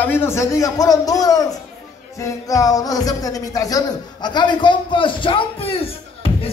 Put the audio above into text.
No se diga, por Honduras. Chingao, no se acepten imitaciones. Acá mi compa Champis.